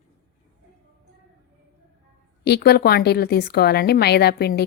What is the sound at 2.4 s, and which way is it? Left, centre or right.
A woman's voice, left.